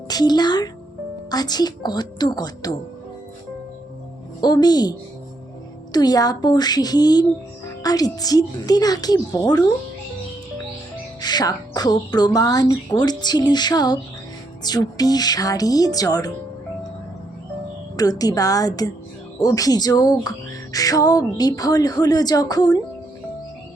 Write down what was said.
থিলার আছে কত কত। ও মেয়ে, তুই আপোষহীন আর জিততে নাকি বড়, সাক্ষ্য প্রমাণ করছিলি সব চুপি সারি জড়। প্রতিবাদ অভিযোগ সব বিফল হলো যখন।